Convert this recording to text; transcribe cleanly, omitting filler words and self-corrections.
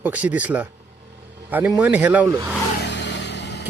पक्षी दिसला आणि मन हेलावलं.